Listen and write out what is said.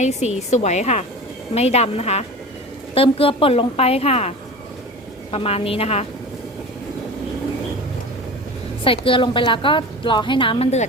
สีสวยค่ะ ไม่ดำนะคะ เติมเกลือป่นลงไปค่ะ ประมาณนี้นะคะ ใส่เกลือลงไปแล้วก็รอให้น้ำมันเดือด